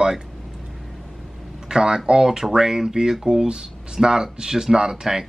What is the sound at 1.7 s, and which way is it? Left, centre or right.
Speech, centre.